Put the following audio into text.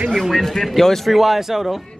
Yo, it's free YSL though.